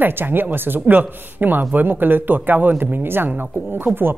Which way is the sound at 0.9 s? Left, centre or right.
Right.